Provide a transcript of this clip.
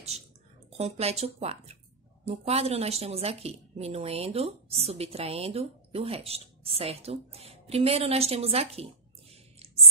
Complete o quadro. No quadro, nós temos aqui minuendo, subtraindo e o resto, certo? Primeiro, nós temos aqui.